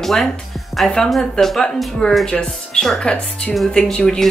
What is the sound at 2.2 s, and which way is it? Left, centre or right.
Speech, centre.